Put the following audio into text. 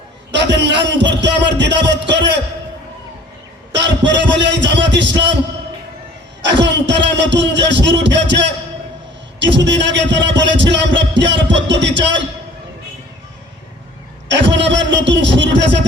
তাদের নাম ধরতে আমার দ্বিধাবোধ করে। তারপরে বলে এই জামাত ইসলাম, এখন তারা নতুন যে সুর উঠেছে, কিছুদিন আগে তারা বলেছিল আমরা পিয়ার পদ্ধতি চাই, এখন আবার নতুন সুর উঠেছে।